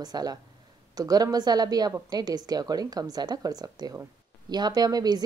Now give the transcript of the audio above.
मसाला। तो गरम मसाला भी आप अपने टेस्ट के अकॉर्डिंग कम ज़्यादा कर सकते हो। यहाँ पे हमें बेसिक।